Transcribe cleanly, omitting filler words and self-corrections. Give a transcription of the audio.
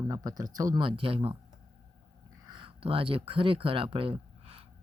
પત્ર 14મા અધ્યાયમાં. તો આજે ખરેખર આપણે